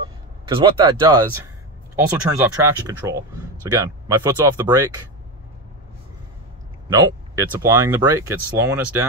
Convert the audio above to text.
Because what that does also turns off traction control. So again, my foot's off the brake. Nope, it's applying the brake. It's slowing us down.